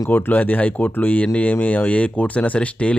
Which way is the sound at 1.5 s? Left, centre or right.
Left.